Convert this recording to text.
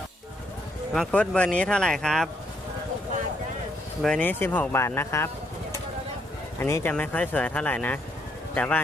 มังคุดเบอร์นี้เท่าไหร่ครับ เบอร์นี้ 16 บาทนะครับ อันนี้จะไม่ค่อยสวยเท่าไหร่นะ แต่ว่า